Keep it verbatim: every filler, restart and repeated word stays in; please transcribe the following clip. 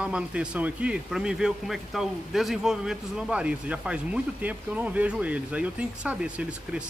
Uma manutenção aqui para mim ver como é que tá o desenvolvimento dos lambaris. Já faz muito tempo que eu não vejo eles. Aí eu tenho que saber se eles cresceram.